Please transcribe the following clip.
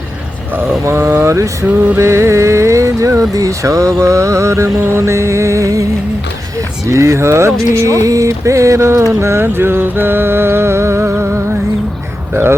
আমার সুরে যদি সবার মনে জিহাদি প্রেরণা যোগায়।